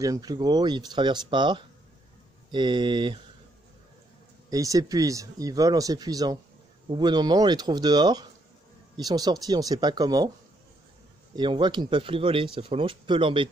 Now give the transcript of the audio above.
Deviennent plus gros, ils ne traversent pas et ils s'épuisent, ils volent en s'épuisant. Au bout d'un moment, on les trouve dehors, ils sont sortis, on ne sait pas comment, et on voit qu'ils ne peuvent plus voler. Ce frelon, je peux l'embêter.